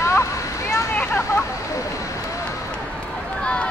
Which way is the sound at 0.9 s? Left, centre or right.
Left.